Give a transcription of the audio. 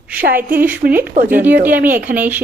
37 minute পর্যন্ত। ভিডিওটি আমি এখানেই।